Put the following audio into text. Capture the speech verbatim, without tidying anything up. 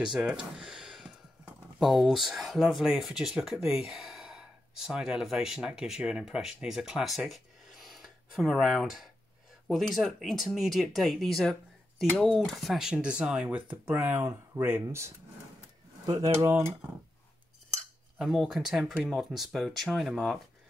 Dessert bowls. Lovely. If you just look at the side elevation, that gives you an impression. These are classic from around, well, these are intermediate date. These are the old-fashioned design with the brown rims, but they're on a more contemporary modern Spode China mark.